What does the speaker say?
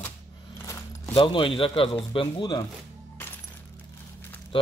Давно я не заказывал с Banggood.